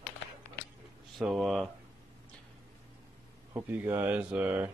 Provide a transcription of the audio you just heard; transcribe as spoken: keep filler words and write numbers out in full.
So, uh, hope you guys are.